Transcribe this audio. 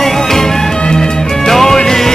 Don't leave.